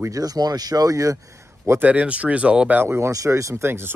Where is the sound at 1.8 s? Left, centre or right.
Right.